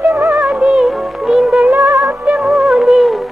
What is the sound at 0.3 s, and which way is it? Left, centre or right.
Music, centre.